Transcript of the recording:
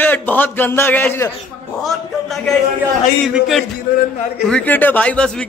बहुत गंदा कैच लिया, बहुत गंदा कैच लिया भाई। विकेट विकेट है भाई, बस।